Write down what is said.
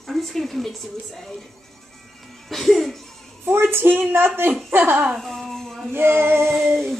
I'm just gonna commit suicide. 14-0. Oh my god. Yay!